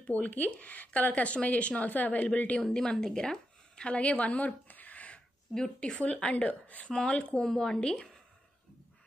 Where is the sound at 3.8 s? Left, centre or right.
Left.